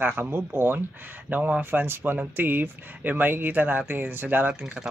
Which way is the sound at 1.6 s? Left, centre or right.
Right.